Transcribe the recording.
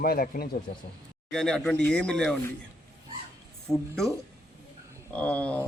అమ్మాయిలు ఎక్కడి నుంచి వచ్చారు సార్? కానీ అటువంటి ఏమీ లేవండి. ఫుడ్డు.